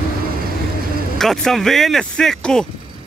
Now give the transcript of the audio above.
Kad sam vene seko.